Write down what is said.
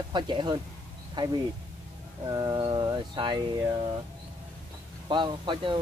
Khóa trễ hơn, thay vì xài khóa.